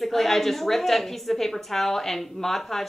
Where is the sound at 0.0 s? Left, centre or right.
Centre.